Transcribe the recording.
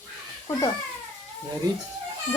कुठं? घरीच.